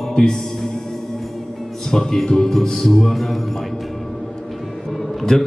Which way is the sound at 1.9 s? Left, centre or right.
Centre.